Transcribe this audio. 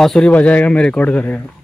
बांसुरी बजाएगा, मैं रिकॉर्ड करेगा.